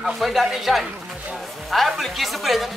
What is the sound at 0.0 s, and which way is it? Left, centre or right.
Speech, centre.